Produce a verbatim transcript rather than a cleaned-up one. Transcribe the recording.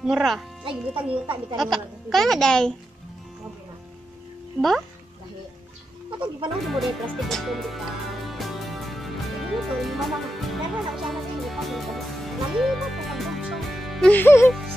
Mura. Ay, gibutang yuta bitaw. Aka, kana day. Ba? Lahi. Katong gipanood mo day plastic ito bitaw. Ito, yung mama nga. Pero na siya na sa inyo pa. Nalibot ko pag.